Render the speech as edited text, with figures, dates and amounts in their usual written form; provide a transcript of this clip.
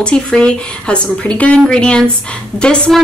Cruelty-free, has some pretty good ingredients. This one